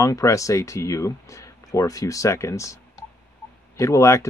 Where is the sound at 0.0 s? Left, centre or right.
Left.